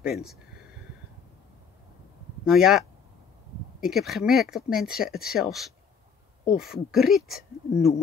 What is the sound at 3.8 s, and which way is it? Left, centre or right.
Speech, centre.